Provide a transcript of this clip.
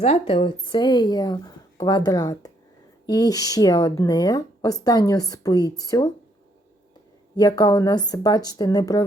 Оцей квадрат. І ще одне, останню спицю, яка у нас, бачите, не